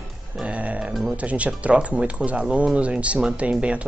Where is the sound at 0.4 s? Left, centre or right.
Right.